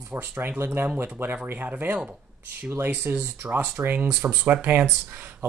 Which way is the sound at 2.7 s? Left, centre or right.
Right.